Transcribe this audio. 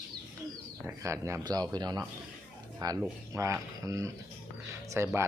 อากาศยามเช้าพี่น้องเนาะ พาลูกมาใส่บาตร